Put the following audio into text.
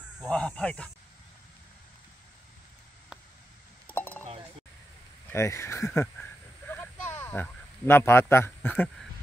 와, 파 있다. 에이. 나 봤다.